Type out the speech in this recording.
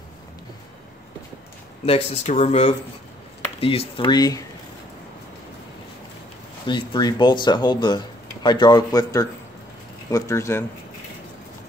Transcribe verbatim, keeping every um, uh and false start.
Next is to remove these three, these three bolts that hold the hydraulic lifter lifters in.